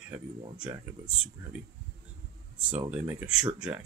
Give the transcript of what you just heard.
Heavy warm jacket, but it's super heavy. So they make a shirt jacket.